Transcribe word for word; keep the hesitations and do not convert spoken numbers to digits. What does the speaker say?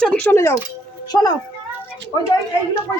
এদিক শুনে যাও, শোনো, ওই যে এইগুলো।